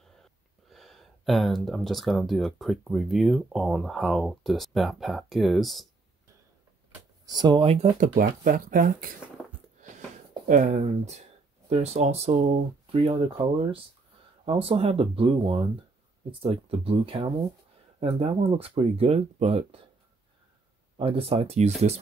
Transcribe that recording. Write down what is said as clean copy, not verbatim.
And I'm just gonna do a quick review on how this backpack is. So I got the black backpack, and there's also three other colors. I also have the blue one. It's like the blue camel, and that one looks pretty good, but I decided to use this.